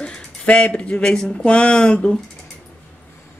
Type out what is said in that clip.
Febre de vez em quando.